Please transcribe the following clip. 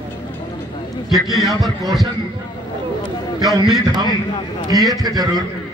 क्योंकि यहाँ पर क्वेश्चन का उम्मीद हम किए थे जरूर।